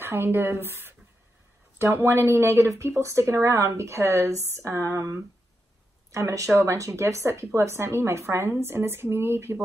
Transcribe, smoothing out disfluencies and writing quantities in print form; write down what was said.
Kind of don't want any negative people sticking around because I'm going to show a bunch of gifts that people have sent me, my friends in this community, people.